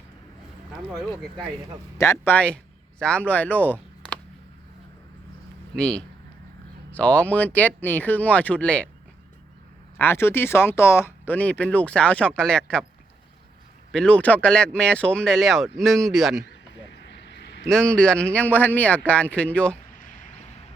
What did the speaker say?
300โลใกล้ๆนะครับ จัดไป300โล นี่27,000นี่คือง้อชุดแรกชุดที่สองต่อตัวนี้เป็นลูกสาวช็อกโกแลตครับ เป็นลูกช็อกโกแลตแม่สมได้แล้ว1 เดือน1 เดือนยังบ่ทันมีอาการขึ้นอยู่